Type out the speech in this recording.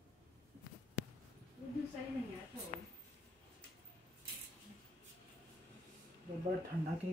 बड़ा ठंडा के।